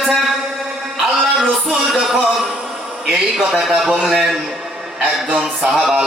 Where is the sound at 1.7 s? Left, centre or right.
Centre.